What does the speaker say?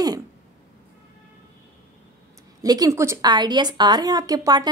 हैं, लेकिन कुछ आइडियाज आ रहे हैं आपके पार्टनर।